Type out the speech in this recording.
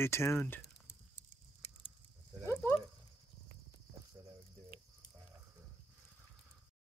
Stay tuned. I said I would do it. I said I would do it if I have to.